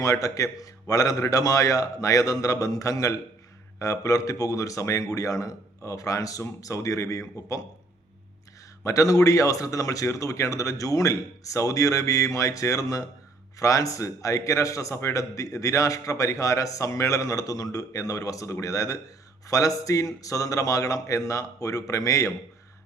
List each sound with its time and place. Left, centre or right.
0.0 s a man's voice: left
8.8 s a man's voice: left